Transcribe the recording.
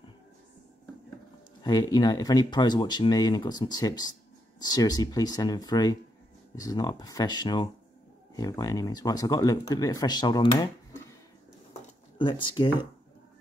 Hey, you know, if any pros are watching me and have got some tips, seriously, please send them through. This is not a professional here by any means. Right, so I've got a little bit of fresh solder on there. Let's get